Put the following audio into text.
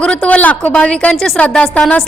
जागृत व लाखो भाविकांचे श्रद्धास्थान.